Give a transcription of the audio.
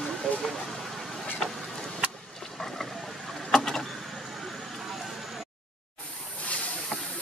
ទៅវិញ។